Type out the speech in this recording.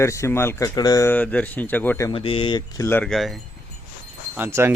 Jersey मालकाकडं जर्सींच्या गोट्यामध्ये एक खिल्लार गाय आहे आणि चांगली.